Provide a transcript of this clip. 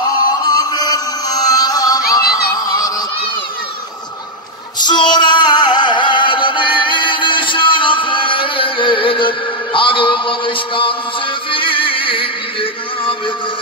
Sorella mia, sono fede, a che la scansa figli capitano.